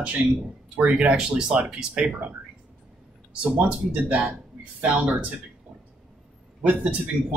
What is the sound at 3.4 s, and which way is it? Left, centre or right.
Speech, right.